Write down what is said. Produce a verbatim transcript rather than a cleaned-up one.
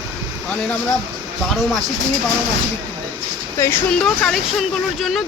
কারণ এটা আমরা বারো মাসই কিনি, বারো মাসই বিক্রি করি। তো এই সুন্দর কালেকশনগুলোর জন্য।